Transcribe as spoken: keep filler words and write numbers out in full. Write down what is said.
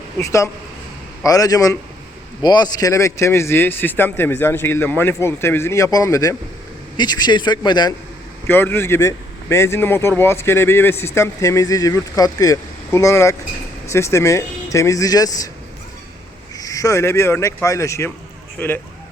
Ustam aracımın boğaz kelebek temizliği, sistem temizliği, aynı şekilde manifold temizliğini yapalım dedi. Hiçbir şey sökmeden gördüğünüz gibi benzinli motor boğaz kelebeği ve sistem temizleyici Würth katkıyı kullanarak sistemi temizleyeceğiz. Şöyle bir örnek paylaşayım. Şöyle.